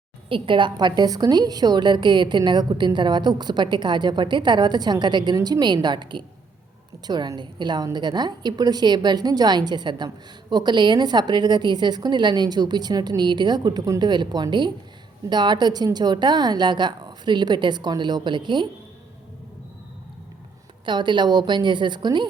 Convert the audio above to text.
ఇక్కడ పట్టేసుకుని షోల్డర్కి తిన్నగా కుట్టిన తర్వాత ఉక్సు పట్టి, కాజా పట్టి, తర్వాత చంక దగ్గర నుంచి మెయిన్ డాట్కి చూడండి ఇలా ఉంది కదా. ఇప్పుడు షేప్ బెల్ట్ని జాయిన్ చేసేద్దాం. ఒక లేయర్ని సపరేట్గా తీసేసుకుని ఇలా నేను చూపించినట్టు నీట్గా కుట్టుకుంటూ వెళ్ళిపోండి. డాట్ వచ్చిన చోట ఇలాగా ఫ్రిల్ పెట్టేసుకోండి లోపలికి. తర్వాత ఇలా ఓపెన్ చేసేసుకుని.